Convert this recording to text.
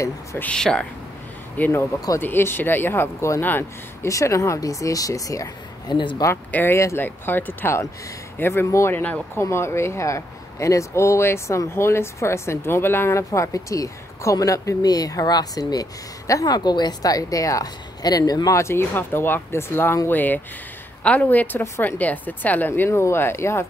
For sure. You know, because the issue that you have going on, you shouldn't have these issues here. In this back area, like party town. Every morning I will come out right here, and there's always some homeless person don't belong on the property coming up to me, harassing me. That's not a good way to start your day off. And then imagine you have to walk this long way all the way to the front desk to tell them, you know what, you have